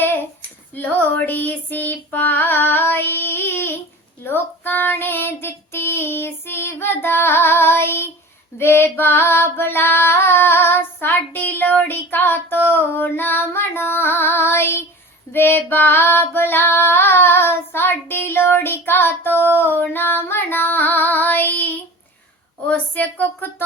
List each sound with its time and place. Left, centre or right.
0.0 s a sound: left
0.8 s female singing: left
22.6 s a woman's voice: left